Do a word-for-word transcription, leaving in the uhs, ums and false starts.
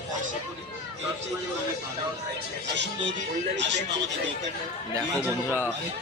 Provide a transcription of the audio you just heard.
দেখো বন্ধুরা।